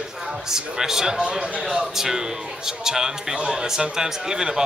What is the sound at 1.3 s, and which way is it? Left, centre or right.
Speech, right.